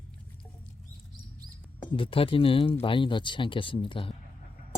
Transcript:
느타리는 많이 넣지 않겠습니다.